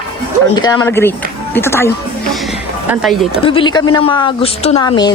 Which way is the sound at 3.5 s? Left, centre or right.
Centre.